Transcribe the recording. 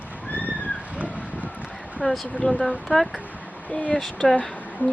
Na razie wyglądają tak. I jeszcze